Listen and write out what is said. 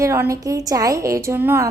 অনেকেই চায়, এই জন্য।